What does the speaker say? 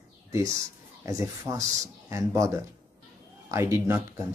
this as a fuss and bother. I did not